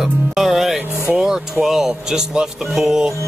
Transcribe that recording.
All right, 4:12, just left the pool.